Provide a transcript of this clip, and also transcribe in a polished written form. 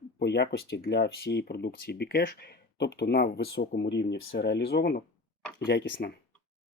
по якості для всієї продукції Bcash. Тобто на високому рівні все реалізовано, якісно.